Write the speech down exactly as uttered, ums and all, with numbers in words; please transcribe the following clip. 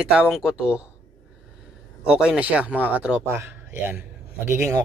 Bitawan ko to, okay na siya mga katropa. Ayan, magiging okay.